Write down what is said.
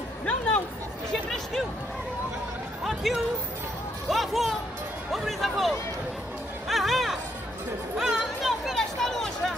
Não, não. J'ai três tio. Ó tio, ó avô, ó bisavô. Aham. Ah, não, pera, está longe.